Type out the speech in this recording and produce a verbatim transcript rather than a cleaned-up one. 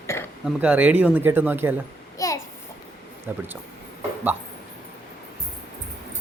നമുക്ക് ആ റേഡിയോ ഒന്ന് കേട്ട് നോക്കിയാലോ? യെസ്. ഇതാ പിടിച്ചോ, വാ.